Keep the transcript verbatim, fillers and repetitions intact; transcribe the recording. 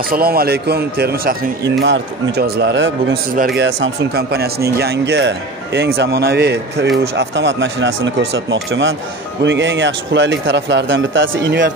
Assalomu alaykum, Termiz shahrining Inmart mijozlari. Bugun sizlarga Samsung kompaniyasining yangi, eng zamonaviy kir yuvish avtomat mashinasini ko'rsatmoqchiman. Buning eng yaxshi qulaylik taraflaridan bittasi invertor.